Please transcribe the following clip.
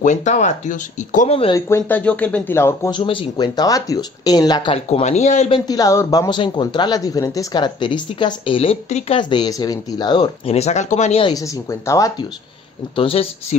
50 vatios. ¿Y cómo me doy cuenta yo que el ventilador consume 50 vatios? En la calcomanía del ventilador vamos a encontrar las diferentes características eléctricas de ese ventilador. En esa calcomanía dice 50 vatios. Entonces, si